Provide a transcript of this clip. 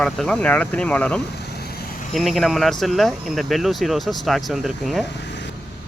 வளர்த்துக்கலாம், நிலத்துலையும் வளரும். இன்றைக்கி நம்ம நர்சரியில் இந்த பெல்லூசி ரோஸஸ் ஸ்டாக்ஸ் வந்திருக்குங்க.